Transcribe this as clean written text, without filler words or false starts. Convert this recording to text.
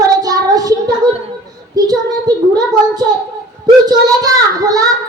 ধরেছে। আর রসিক ঠাকুর পিছনে দিক ঘুরে বলছে, তুই চলে যা ভোলা।